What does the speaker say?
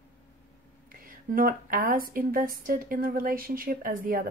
Not as invested in the relationship as the other